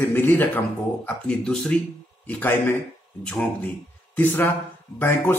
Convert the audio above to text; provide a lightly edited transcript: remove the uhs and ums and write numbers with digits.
मिली रकम को अपनी दूसरी इकाई में झोंक दी। तीसरा, बैंकों।